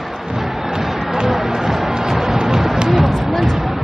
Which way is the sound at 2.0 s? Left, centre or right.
Centre.